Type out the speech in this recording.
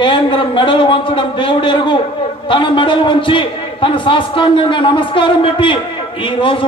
కేంద్రం మెడలు వంచడం దేవుడెరుగు. తన మెడలు వంచి తన సాష్టాంగంగా నమస్కారం పెట్టి ఈ రోజు.